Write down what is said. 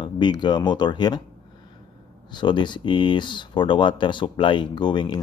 big motor here. So this is for the water supply going